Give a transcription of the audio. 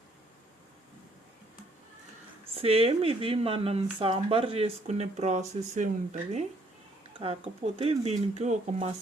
Same ఇది మనం సాంబార్ చేసుకునే ప్రాసెస్సే ఉంటుంది. కాకపోతే దీనికి ఒక